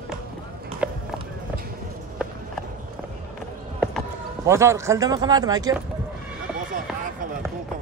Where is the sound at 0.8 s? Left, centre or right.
Centre.